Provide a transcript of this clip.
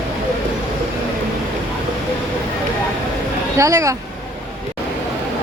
झाले का?